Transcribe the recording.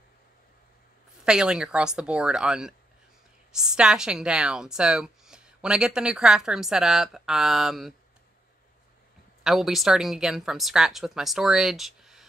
Failing across the board on stashing down. So when I get the new craft room set up, I will be starting again from scratch with my storage.